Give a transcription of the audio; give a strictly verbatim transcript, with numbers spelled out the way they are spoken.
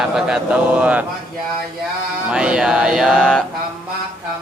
ปะกโต มยายะ มยายะ ธรรมะธรร